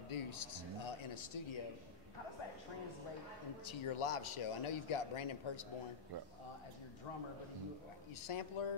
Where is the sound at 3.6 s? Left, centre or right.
Left.